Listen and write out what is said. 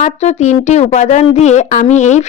মাত্র তিনটি উপাদান দিয়ে আমি এই